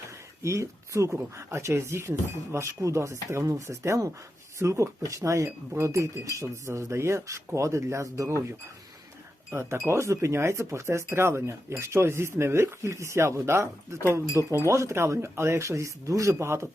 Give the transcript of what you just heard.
І цукру. А через їхню важку досить травну систему цукор починає бродити, що завдає шкоди для здоров'я. Також зупиняється процес травлення. Якщо з'їсти невелику кількість яблук, да, то допоможе травленню, але якщо з'їсти дуже багато.